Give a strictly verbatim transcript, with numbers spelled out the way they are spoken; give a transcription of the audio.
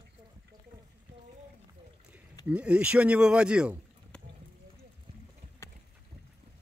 Еще не выводил.